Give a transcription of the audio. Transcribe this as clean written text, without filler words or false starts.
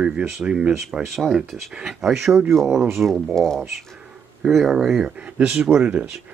Previously missed by scientists. I showed you all those little balls. Here they are right here. This is what it is.